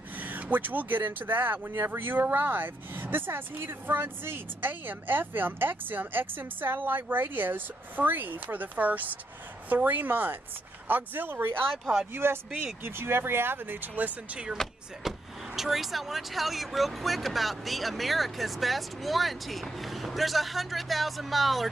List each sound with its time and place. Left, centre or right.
0.2 s a woman's voice: right
11.8 s speech: centre
12.1 s speech: right
15.0 s speech: centre